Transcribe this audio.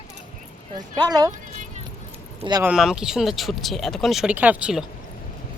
চলো। দেখো মাম কি সুন্দর ছুটছে, এতক্ষণ শরীর খারাপ ছিল।